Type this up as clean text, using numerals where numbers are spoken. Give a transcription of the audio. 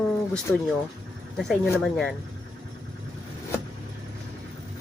Gusto nyo. Nasa inyo naman yan.